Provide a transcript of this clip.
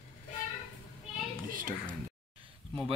Disturb అయింది. Mobile.